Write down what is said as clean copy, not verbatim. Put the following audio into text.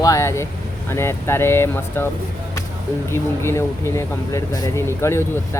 આવ્યા છે અને અત્યારે મસ્ત ઊંઘી બૂંઘીને ઉઠીને કમ્પ્લીટ ઘરેથી નીકળ્યો છું અત્યારે.